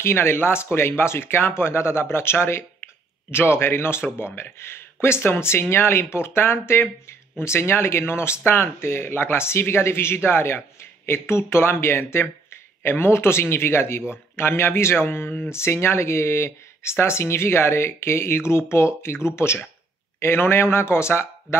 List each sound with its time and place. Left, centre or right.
0.0 s speech: left